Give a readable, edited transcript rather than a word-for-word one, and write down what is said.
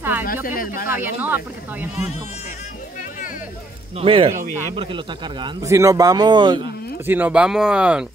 Sea, yo pienso que todavía no va, porque todavía no es como que... No, mire, pero bien, porque lo está cargando. Si nos vamos a...